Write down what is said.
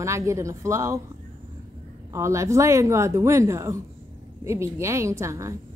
When I get in the flow, all that playing go out the window. It be game time.